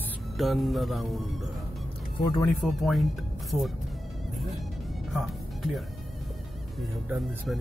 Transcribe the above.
Turn around. 424.4. हाँ, clear. We have done this many.